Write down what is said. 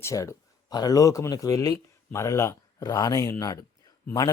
పరలోకమునకు వెళ్ళి మరలా రానై ఉన్నాడు. మన.